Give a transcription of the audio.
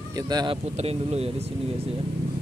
Kita puterin dulu ya di sini guys ya.